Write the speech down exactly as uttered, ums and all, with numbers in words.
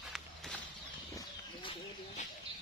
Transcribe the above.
เดี๋ยวเดี๋ยวเดี๋ยว